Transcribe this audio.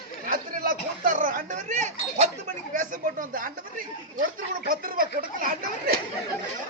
ராத்திரி எல்லாம் கூத்தாடுற ஆண்டவரே, 10 மணிக்கு வேஷம் போட்டு வந்த ஆண்டவரே, ஒருத்தர் கூட 10 ரூபாய் கொடுக்கல ஆண்டவரே.